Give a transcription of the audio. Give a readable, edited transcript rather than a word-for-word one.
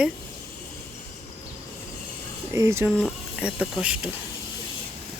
এই জন্য এত কষ্ট।